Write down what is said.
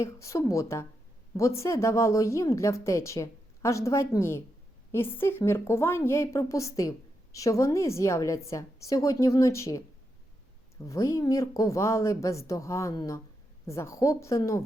Субота, бо це давало їм для втечі аж 2 дні. Із цих міркувань я й припустив, що вони з'являться сьогодні вночі. Ви міркували бездоганно, захоплено.